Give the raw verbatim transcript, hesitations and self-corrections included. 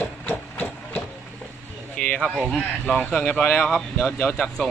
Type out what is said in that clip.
โอเคครับผมลองเครื่องเรียบร้อยแล้วครับ เดี๋ยวเดี๋ยวจัดส่ง